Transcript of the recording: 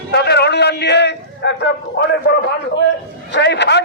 তাদের অনুদান নিয়ে একটা অনেক বড় ফান্ড হবে, সেই ফান্ড।